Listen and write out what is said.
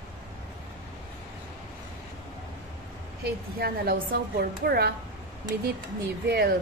Hei ti hian a lo so bawrh bawrh a, minute 2 vel.